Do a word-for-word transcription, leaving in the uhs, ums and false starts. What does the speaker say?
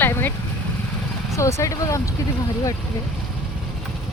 Climate. Society बघ आमची किती भारी वाटते.